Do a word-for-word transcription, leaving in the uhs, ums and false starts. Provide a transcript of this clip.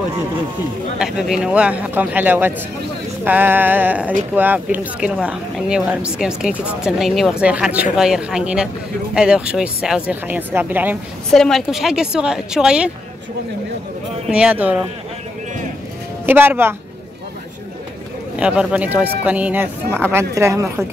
أحبابي نواه قوم حلاوات هذيك وا المسكين وا اني وا المسكين مسكين تتتن اني وا غزير خان شو غير خانينا هذا شوية الساعة وزير خاين سيدي ربي العالمين. السلام عليكم. شحال قاس تشوغاين؟ مية دورو. يباربا يا بربا نيتو سكانينا مع أربعة دراهم.